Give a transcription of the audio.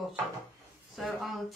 Bottle. So I'll